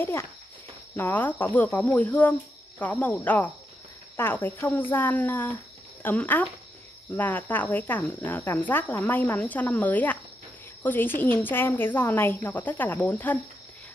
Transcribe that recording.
Đấy ạ. Nó vừa có mùi hương, có màu đỏ, tạo cái không gian ấm áp và tạo cái cảm giác là may mắn cho năm mới đấy ạ. Cô chú anh chị nhìn cho em cái giò này, nó có tất cả là 4 thân.